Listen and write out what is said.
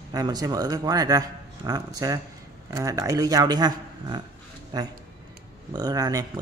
Đây mình sẽ mở cái khóa này ra. Đó, mình sẽ đẩy lưỡi dao đi ha. Đó, đây, mở ra nè.